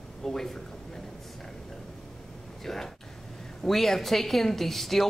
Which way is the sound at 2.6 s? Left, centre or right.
Centre.